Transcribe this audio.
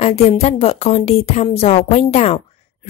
An Tiêm dắt vợ con đi thăm dò quanh đảo.